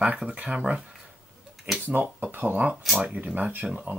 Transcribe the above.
Back of the camera, it's not a pull-up like you'd imagine on